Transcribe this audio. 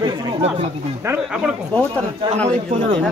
ଆପଣ ବହୁତ।